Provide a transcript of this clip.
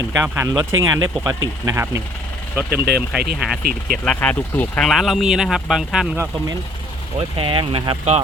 59,000 รถใช้งานได้ปกตินะครับนี่ รถเดิมๆ ใครที่หา 47 ราคาถูกๆ ทางร้านเรามีนะครับ บางท่านก็คอมเมนต์โอ้ยแพงนะครับ ก็